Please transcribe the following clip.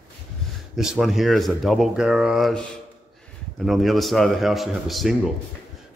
This one here is a double garage, and on the other side of the house you have a single.